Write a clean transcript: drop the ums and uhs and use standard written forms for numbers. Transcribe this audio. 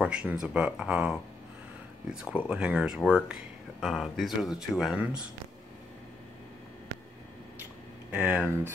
Questions about how these quilt hangers work. These are the two ends, and